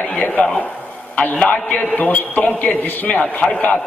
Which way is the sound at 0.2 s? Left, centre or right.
Left.